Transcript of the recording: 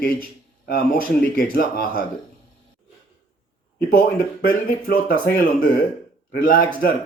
Motion லீக்கேஜ்லாம் ஆகாது. இப்போது இந்த பெல்விக் ஃப்ளோர் தசைகள் வந்து ரிலாக்ஸ்டாக இருக்கும்.